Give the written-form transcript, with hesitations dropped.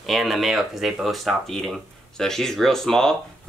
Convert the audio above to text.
and the male because they both stopped eating. So she's real small.